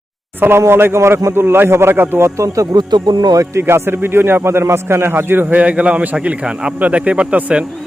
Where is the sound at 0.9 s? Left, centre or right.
Right.